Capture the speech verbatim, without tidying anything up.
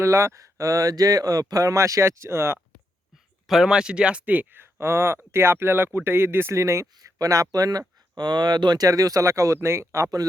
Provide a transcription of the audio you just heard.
आपल्याला जे फळमाश्या फळमाशी जी असते ते आपल्याला कुठेही दिसली नाही. पण आपण दोन चार दिवसाला का होत नाही आपण.